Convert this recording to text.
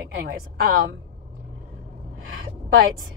Anyways, but